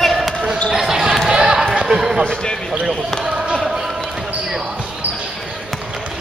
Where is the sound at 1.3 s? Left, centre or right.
Right.